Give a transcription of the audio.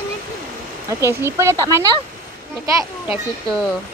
Okey, slipper letak mana? Dekat kat situ.